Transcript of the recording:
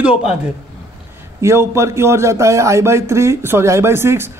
दो पाथ है, ये ऊपर की ओर जाता है I by 3, sorry I by 6।